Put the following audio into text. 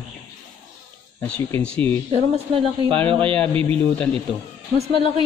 As you can see. Pero mas malaki yung Paano kaya bibilutan ito? Mas malaki.